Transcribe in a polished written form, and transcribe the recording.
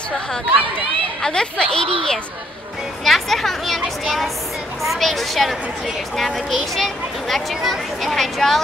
Helicopter. I lived for 80 years. NASA helped me understand the space shuttle computers, navigation, electrical, and hydraulic.